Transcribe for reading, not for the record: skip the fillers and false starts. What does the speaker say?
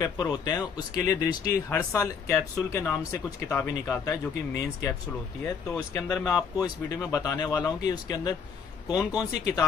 Paper होते हैं उसके लिए दृष्टि हर साल कैप्सूल के नाम से कुछ किताबें निकालता है जो कि मेंस कैप्सूल होती है। तो इसके अंदर मैं आपको इस वीडियो में बताने वाला हूं कि उसके अंदर कौन कौन सी किताबें।